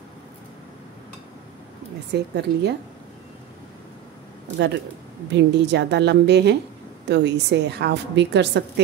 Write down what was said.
ऐसे कर लिया। अगर भिंडी ज़्यादा लंबे हैं तो इसे हाफ भी कर सकते।